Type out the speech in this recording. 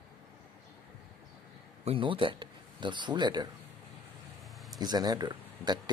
We know that the full adder is an adder that